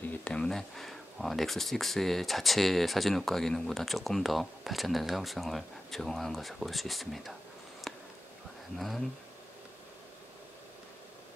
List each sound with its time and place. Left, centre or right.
0.2 s speech: left
0.5 s speech: centre
7.9 s a sound: centre
8.7 s speech: centre